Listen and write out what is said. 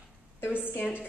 There was scant